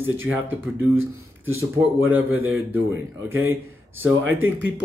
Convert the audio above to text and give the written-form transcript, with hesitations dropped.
that you have to produce to support whatever they're doing, okay? So I think people